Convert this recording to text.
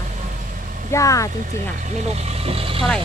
หญ้าจริงๆอ่ะ ไม่รกเท่าไหร่